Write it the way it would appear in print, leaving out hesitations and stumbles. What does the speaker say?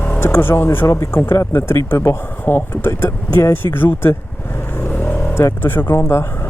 Tylko że on już robi konkretne tripy, bo o, tutaj ten GS-ik żółty. To jak ktoś ogląda.